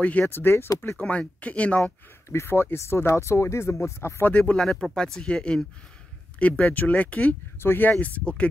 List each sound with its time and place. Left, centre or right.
0.0 s speech: left
0.9 s speech: centre
2.2 s speech: left
4.2 s speech: centre